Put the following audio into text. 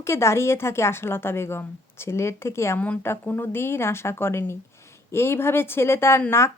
দাঁড়িয়ে থাকে আশালতা বেগম। ছেলের থেকে এমনটা কোনো দিন আশা করেনি। এইভাবে ছেলে তার নাক।